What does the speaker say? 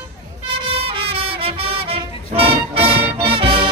(no speech)